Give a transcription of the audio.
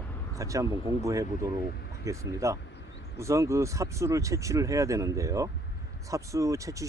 같이 한번 공부해 보도록 하겠습니다. 우선 그 삽수를 채취를 해야 되는데요. 삽수 채취.